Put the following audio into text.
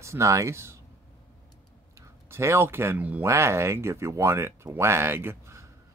Nice. Tail can wag if you want it to wag.